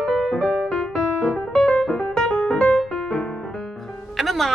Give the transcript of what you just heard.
I'm a mom.